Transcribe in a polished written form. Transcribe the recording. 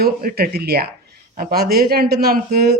ഇട്ടിട്ടില്ല. അപ്പോൾ അത് രണ്ടും നമുക്ക്.